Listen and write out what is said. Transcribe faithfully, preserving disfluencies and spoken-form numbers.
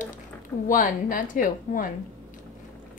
One, not two. One.